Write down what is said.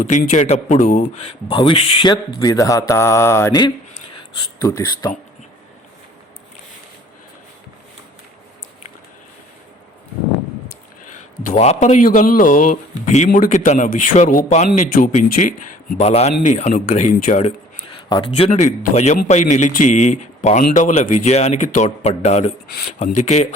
స్తుతించేటప్పుడు భవిష్యత్ విధాత అని స్తుతిస్తాం. ద్వాపర యుగంలో భీముడికి తన విశ్వరూపాన్ని చూపించి బలాన్ని అనుగ్రహించాడు. అర్జునుడి ధ్వజంపై నిలిచి పాండవుల విజయానికి తోడ్పడ్డాడు. అందుకే.